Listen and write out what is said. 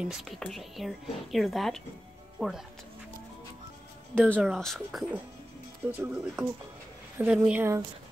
Speakers right here. Either that or that. Those are also cool. Those are really cool. And then we have